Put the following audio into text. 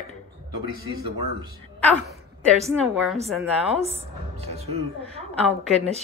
Nobody sees the worms. Oh, there's no worms in those. Says who? Oh, goodness.